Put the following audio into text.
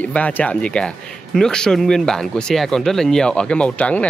Va chạm gì cả. Nước sơn nguyên bản của xe còn rất là nhiều ở cái màu trắng này.